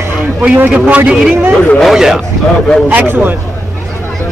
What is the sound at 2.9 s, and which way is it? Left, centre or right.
Speech, right.